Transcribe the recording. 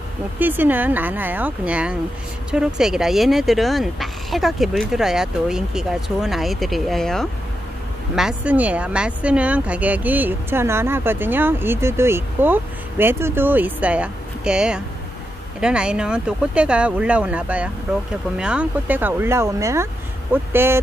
피지는 않아요. 그냥 초록색이라. 얘네들은 빨갛게 물들어야 또 인기가 좋은 아이들이에요. 마순이에요. 마순은 가격이 6,000원 하거든요. 이두도 있고 외두도 있어요. 이렇게 이런 아이는 또 꽃대가 올라오나 봐요. 이렇게 보면 꽃대가 올라오면 꽃대.